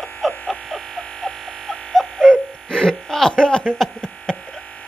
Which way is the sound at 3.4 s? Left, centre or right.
Left.